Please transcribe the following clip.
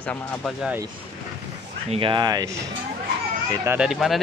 Sama apa guys? Nih guys, kita ada di mana?